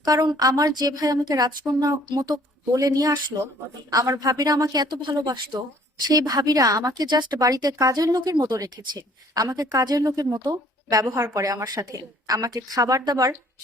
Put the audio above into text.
কারণ আমার যে ভাই আমাকে রাজকন্যা মতো বলে নিয়ে আসলো, আমার ভাবিরা আমাকে এত ভালোবাসতো, সেই ভাবিরা আমাকে জাস্ট বাড়িতে কাজের লোকের মতো রেখেছে, আমাকে কাজের লোকের মতো ব্যবহার করে আমার সাথে, আমাকে খাবার দাবার।